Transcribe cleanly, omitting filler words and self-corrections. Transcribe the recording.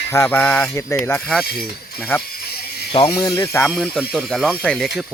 ถ้าว่าเฮ็ดได้ราคาถูกนะครับ 20,000 หรือ 30,000 ต้นๆ ก็ลองใช้เหล็กคือ